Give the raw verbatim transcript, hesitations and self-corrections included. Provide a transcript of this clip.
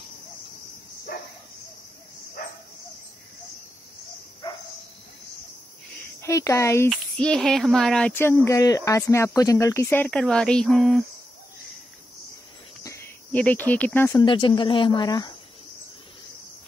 Hey guys, ये है हमारा जंगल। आज मैं आपको जंगल की सैर करवा रही हूँ। ये देखिए कितना सुंदर जंगल है हमारा।